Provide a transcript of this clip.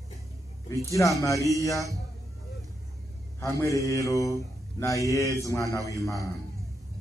Bikira Mariya hamwe rero na Yezu umwana w'Imana.